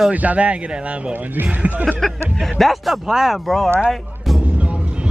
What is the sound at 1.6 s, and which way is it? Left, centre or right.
Speech, right.